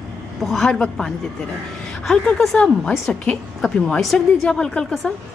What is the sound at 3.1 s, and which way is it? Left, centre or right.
Speech, centre.